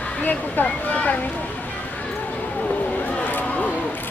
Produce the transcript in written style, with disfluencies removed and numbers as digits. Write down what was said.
ね、ここから見。